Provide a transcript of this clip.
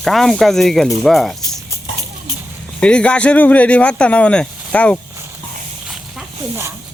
কাম কাজেই খালি বাস। এই গাছের উপরে এটি ভাতটা না মানে তাও।